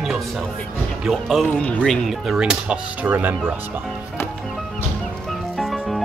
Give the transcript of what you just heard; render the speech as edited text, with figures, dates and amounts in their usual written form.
Yourself your own ring the ring toss to remember us by.